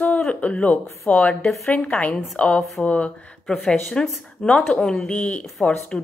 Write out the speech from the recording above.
Look for different kinds of professions, not only for students.